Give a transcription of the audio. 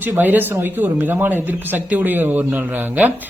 Virus நோய்க்கு ஒரு மிதமான எதிர்ப்பு சக்தி உடைய ஒரு.